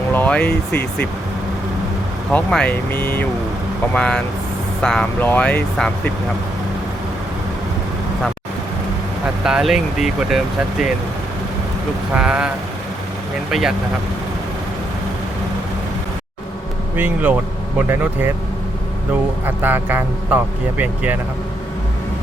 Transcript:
240 torque ใหม่มีอยู่ประมาณ 330 ครับ อัตราเร่งดีกว่าเดิมชัดเจน ลูกค้าเน้นประหยัดนะครับ วิ่งโหลดบน dyno test ดูอัตราการต่อเกียร์เปลี่ยนเกียร์นะครับ